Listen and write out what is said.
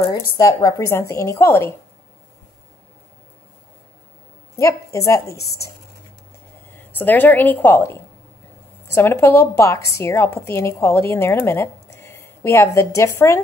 Words that represent the inequality. Yep, is at least. So there's our inequality. So I'm going to put a little box here. I'll put the inequality in there in a minute. We have the difference.